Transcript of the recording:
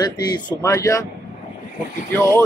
Betty Sumaya compitió hoy.